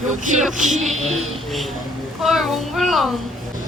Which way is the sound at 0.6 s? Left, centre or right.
Centre.